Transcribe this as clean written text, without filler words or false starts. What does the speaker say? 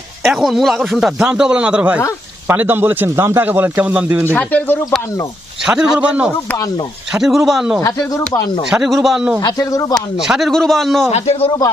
এখন মূল আকর্ষণটা দামটা বলেন আদর ভাই। হ্যাঁ? পানির দাম বলেছেন, দামটা আগে বলেন, কেমন দাম দিবেন দেখি। 60-এর গরু 52। 60-এর গরু 52। গরু 52। 60-এর গরু 52। 60-এর গরু 52। 60-এর গরু 52। 60-এর গরু 52। 60-এর গরু 52। 60-এর গরু।